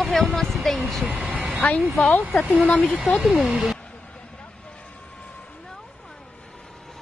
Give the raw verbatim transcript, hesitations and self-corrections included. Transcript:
Morreu no acidente. Aí em volta tem o nome de todo mundo. Não, mãe.